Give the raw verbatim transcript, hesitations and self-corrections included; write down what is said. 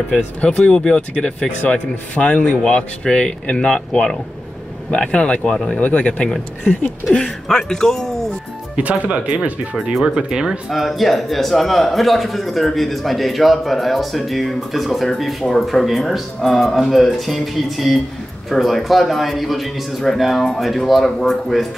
Hopefully we'll be able to get it fixed so I can finally walk straight and not waddle. But I kind of like waddling. I look like a penguin. All right, let's go. You talked about gamers before. Do you work with gamers? Uh, yeah, yeah. So I'm a, I'm a doctor of physical therapy. This is my day job, but I also do physical therapy for pro gamers. Uh, I'm the team P T for like Cloud nine, Evil Geniuses right now. I do a lot of work with